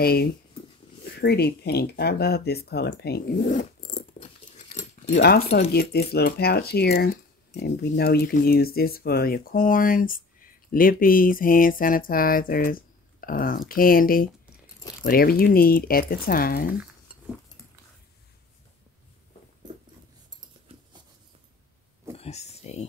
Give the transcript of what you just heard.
A pretty pink. I love this color pink. You also get this little pouch here, and we know you can use this for your corns, lippies, hand sanitizers, candy, whatever you need at the time. Let's see.